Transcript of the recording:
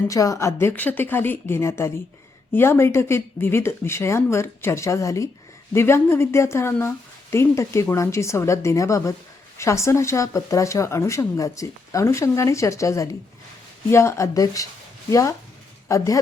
यांच्या अध्यक्षतेखाली घेण्यात आली. या बैठकीत विविध विषयांवर चर्चा झाली. दिव्यांग विद्यार्थ्यांना 3% गुणांची सवलत देण्याबाबत शासनाच्या पत्राच्या अनुषंगाने चर्चा झाली. या.